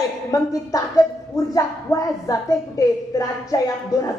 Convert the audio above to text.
मग ती ताकद, ऊर्जा वाया जाते कुठे? तर आजच्या या 2000.